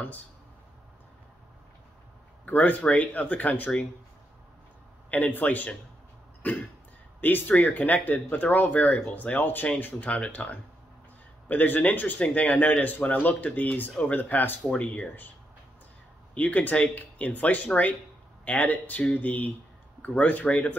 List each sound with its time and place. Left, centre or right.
2.4 s speech: left
5.1 s speech: left
14.7 s speech: left
16.3 s speech: left